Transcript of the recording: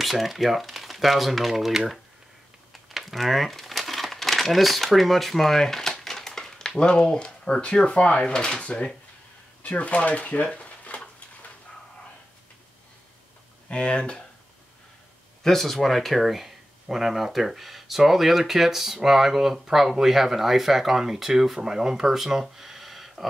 Yep, 1,000 milliliter. All right, and this is pretty much my level, or tier 5, I should say, tier 5 kit. And this is what I carry when I'm out there. So all the other kits, well, I will probably have an IFAK on me too for my own personal.